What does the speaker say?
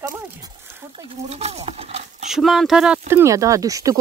Burada yumru var ya. Şu mantarı attın ya daha düştü.